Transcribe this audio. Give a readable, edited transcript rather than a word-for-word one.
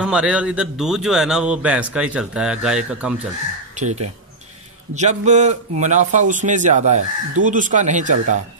हमारे इधर दूध जो है ना वो भैंस का ही चलता है, गाय का कम चलता है। ठीक है, जब मुनाफा उसमें ज़्यादा है, दूध उसका नहीं चलता।